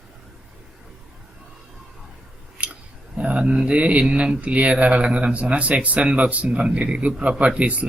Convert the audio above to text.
வந்து இன்னும் கிளியராக விளங்குறேன்னு சொன்னால் செக்ஷன் பாக்ஸ்ன்னு வந்து இருக்குது. ப்ராப்பர்ட்டிஸில்.